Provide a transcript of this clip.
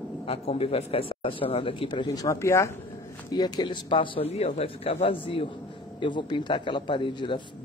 A Kombi vai ficar estacionada aqui pra gente mapear. E aquele espaço ali, ó, vai ficar vazio. Eu vou pintar aquela parede.